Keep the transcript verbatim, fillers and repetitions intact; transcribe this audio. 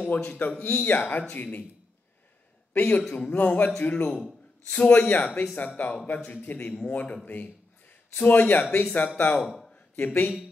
我知道一亚之里，被有主lòng và chủ lù，错呀被杀到，và chủ thiên lý mua được被，错呀被杀到，也被。